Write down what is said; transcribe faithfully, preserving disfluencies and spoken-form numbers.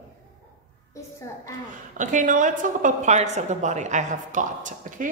It's an eye. Okay, now let's talk about parts of the body I have got, okay?